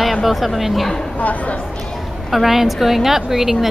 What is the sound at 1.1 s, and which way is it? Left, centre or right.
Speech, left.